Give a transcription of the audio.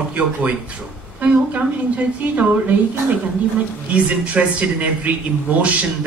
You're going through. 佢好感興趣知道你經歷緊啲乜嘢。 He's interested in every emotion.